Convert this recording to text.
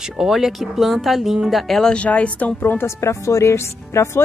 Olha que planta linda, elas já estão prontas para florescer.